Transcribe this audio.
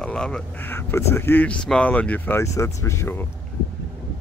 I love it. Puts a huge smile on your face, that's for sure.